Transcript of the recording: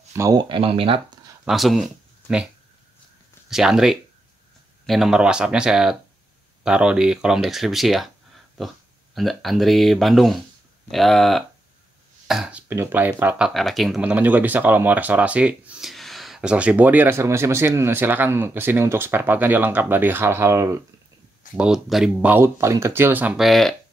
Mau emang minat langsung nih si Andri. Ini nomor WhatsAppnya saya taruh di kolom deskripsi ya. Tuh Andri Bandung ya, penyuplai part-part RX King. Teman-teman juga bisa kalau mau restorasi body, restorasi mesin, silakan ke sini untuk spare partnya. Dia lengkap dari hal-hal baut, dari baut paling kecil sampai